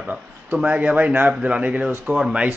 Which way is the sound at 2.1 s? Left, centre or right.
Centre.